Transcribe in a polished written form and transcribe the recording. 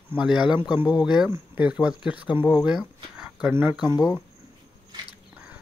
Malayalam combo हो गया, फिर इसके बाद किड्स कम्बो हो गया, कन्नड़ कम्बो।